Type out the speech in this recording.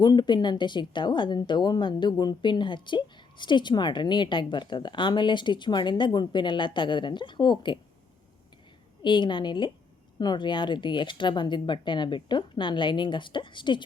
ಗುಂಡು ಪಿನ್ ಅಂತ ಸಿಗ್ತಾವೆ, ಅದನ್ನು ತೊಗೊಂಬಂದು ಗುಂಡು ಪಿನ್ ಹಚ್ಚಿ ಸ್ಟಿಚ್ ಮಾಡಿರಿ, ನೀಟಾಗಿ ಬರ್ತದೆ. ಆಮೇಲೆ ಸ್ಟಿಚ್ ಮಾಡಿಂದ ಗುಂಡು ಪಿನ್ನೆಲ್ಲ ತೆಗೆದ್ರಿ ಅಂದ್ರೆ ಓಕೆ. ಈಗ ನಾನಿಲ್ಲಿ ನೋಡಿರಿ ಯಾವ ರೀತಿ ಎಕ್ಸ್ಟ್ರಾ ಬಂದಿದ್ದ ಬಟ್ಟೆನ ಬಿಟ್ಟು ನಾನು ಲೈನಿಂಗ್ ಅಷ್ಟೇ ಸ್ಟಿಚ್.